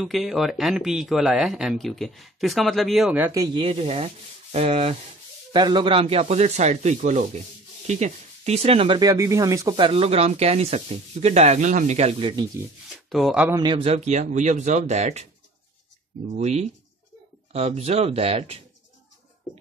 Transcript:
के और NP equal आया है MQ के। तो इसका मतलब ये हो गया कि ये जो है पैरेललोग्राम के अपोजिट साइड तो इक्वल हो गए, ठीक है। तीसरे नंबर पे अभी भी हम इसको पैरेललोग्राम कह नहीं सकते क्योंकि डायगोनल हमने कैलकुलेट नहीं किए। तो अब हमने ऑब्जर्व किया, we observe that.